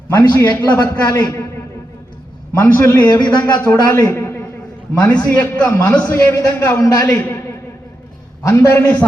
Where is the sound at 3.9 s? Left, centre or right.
Left.